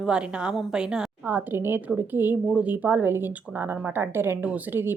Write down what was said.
వారి నామం పైన ఆ త్రినేత్రుడికి 3 దీపాలు వెలిగించుకున్నాను అనమాట. అంటే 2 ఉసిరి.